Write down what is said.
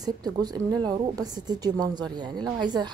سبت جزء من العروق بس تدي منظر، يعني لو عايزه.